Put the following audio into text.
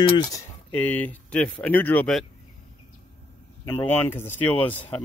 Used a new drill bit. Number one, because the steel was,